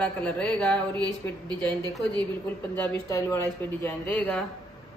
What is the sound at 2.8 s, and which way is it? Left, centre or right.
Speech, centre.